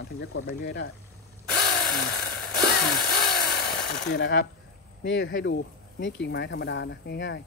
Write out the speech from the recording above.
ถึงจะกดใบเลื่อยได้ โอเคนะครับ นี่ให้ดูนี่กิ่งไม้ธรรมดานะง่ายๆ